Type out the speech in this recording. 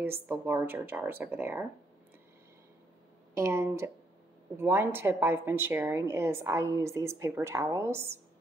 The larger jars over there. And one tip I've been sharing is I use these paper towels.